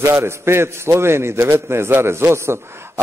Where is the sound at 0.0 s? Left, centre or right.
Right.